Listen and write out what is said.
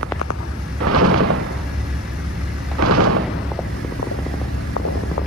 (no speech)